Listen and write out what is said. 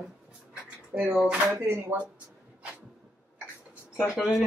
Pero me parece bien igual. O sea, los colores.